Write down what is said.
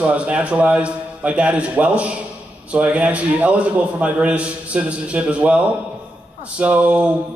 So I was naturalized. My dad is Welsh, so I can actually be eligible for my British citizenship as well. So.